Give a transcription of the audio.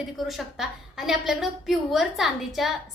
करू शकता आणि आपल्याकडं प्युअर चांदीच्या.